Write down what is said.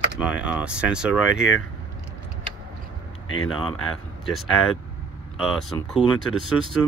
My sensor right here, and I just add some coolant to the system.